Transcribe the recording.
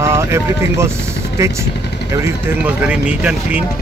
Everything was stitched, everything was very neat and clean.